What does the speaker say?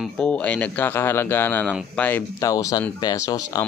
Po ay nagkakahalaga na ng 5,000 pesos ang